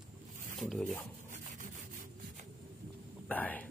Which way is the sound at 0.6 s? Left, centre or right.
Centre.